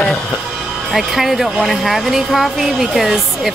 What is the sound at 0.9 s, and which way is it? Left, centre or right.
Speech, centre.